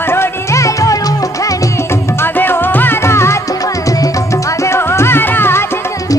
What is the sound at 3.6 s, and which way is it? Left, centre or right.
Music, left.